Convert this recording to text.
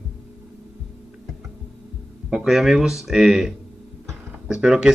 Ok amigos, espero que